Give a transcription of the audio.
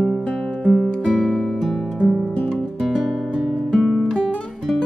(no speech)